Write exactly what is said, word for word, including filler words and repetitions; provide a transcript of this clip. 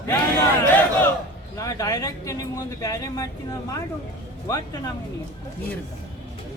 ನಾ ಡೈರೆಕ್ಟ್ ನಿಮ್ಗೊಂದು ಬ್ಯಾರೆ ಮಾಡ್ತೀನಿ, ಮಾಡು, ಒಟ್ಟು ನಮ್ಗೆ ನೀರು. ನೀರು.